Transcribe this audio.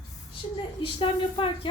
Şimdi işlem yaparken